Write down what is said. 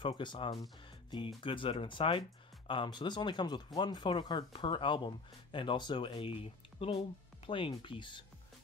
Focus on the goods that are inside. So this only comes with one photocard per album and also a little playing piece.